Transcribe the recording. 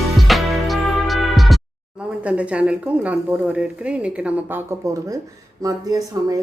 அம்மாவின் தந்தை சேனலுக்கு உங்களை அன்போடு வரவேற்கிறேன். இன்றைக்கி நம்ம பார்க்க போகிறது மதிய சமையல்.